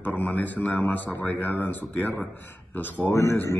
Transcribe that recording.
Permanece nada más arraigada en su tierra. Los jóvenes.